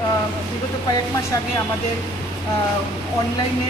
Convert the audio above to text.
বিগত কয়েক মাস আগে আমাদের অনলাইনে।